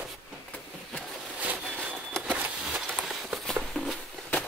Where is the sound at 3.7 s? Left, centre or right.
Centre.